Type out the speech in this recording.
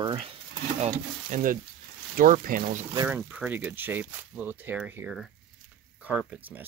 Oh, and the door panels, they're in pretty good shape. Little tear here. Carpet's messed.